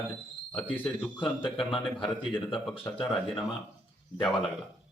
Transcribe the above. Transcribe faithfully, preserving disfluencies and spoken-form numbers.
अतिशय दुःख अंतःकरणाने भारतीय जनता पक्षाचा राजीनामा द्यावा लागला.